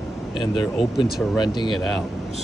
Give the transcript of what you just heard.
And they're open to renting it out.